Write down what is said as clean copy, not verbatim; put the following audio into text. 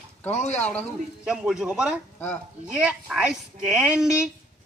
ઘણું આવડે હું. કેમ બોલશું ખબર હે? હા. ये I stand.